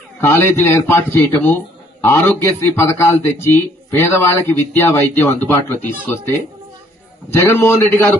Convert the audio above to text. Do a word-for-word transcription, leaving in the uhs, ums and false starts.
కాలేజీలు ఏర్పాటు చేయటము, ఆరోగ్యశ్రీ పథకాలు తెచ్చి పేదవాళ్ళకి విద్యా వైద్యం అందుబాటులో తీసుకొస్తే, జగన్మోహన్ రెడ్డి గారు.